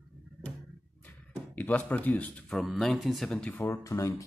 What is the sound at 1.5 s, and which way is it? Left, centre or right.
Speech, centre.